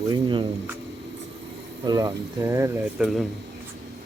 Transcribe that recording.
วยงาม อร่ามแท้แลตะลึง